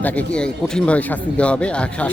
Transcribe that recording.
তাকে কঠিনভাবে শাস্তি দেওয়া হবে। আর।